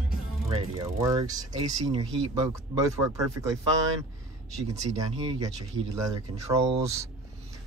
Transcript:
Radio works. AC and your heat both work perfectly fine. As you can see down here, you got your heated leather controls.